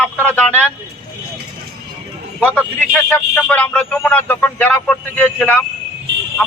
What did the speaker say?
আপনারা জানেন, গত 30শে সেপ্টেম্বর আমরা যমুনা যখন ঘেরাও করতে গিয়েছিলাম।